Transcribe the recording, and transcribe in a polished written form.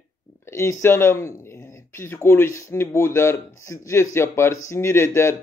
İnsanın psikolojisini bozar, stres yapar, sinir eder.